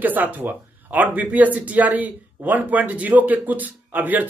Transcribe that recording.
के साथ हुआ और बीपीएससी टीआरई 1.0 के कुछ अभ्यर्थियों।